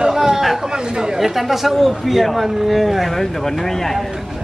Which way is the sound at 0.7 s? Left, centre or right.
Centre.